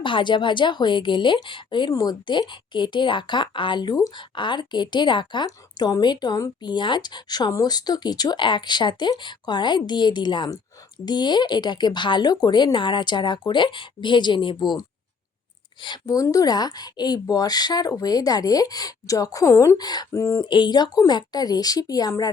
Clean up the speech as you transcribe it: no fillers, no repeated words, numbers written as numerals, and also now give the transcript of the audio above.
ভাজা ভাজা হয়ে গেলে এর মধ্যে কেটে রাখা আলু আর কেটে রাখা টমেটো, পেঁয়াজ সমস্ত কিছু একসাথে কড়াই দিয়ে দিলাম। দিয়ে এটাকে ভালো করে নাড়াচাড়া করে ভেজে নেব। বন্ধুরা, এই বর্ষার ওয়েদারে যখন এই রকম একটা রেসিপি আমরা